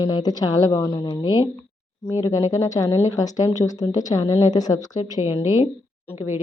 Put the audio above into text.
నేనైతే చాలా బాగున్నానండి. మీరు కనుక నా ఛానల్ని ఫస్ట్ టైం చూస్తుంటే ఛానల్ని అయితే సబ్స్క్రైబ్ చేయండి. ఇంక వీడియో.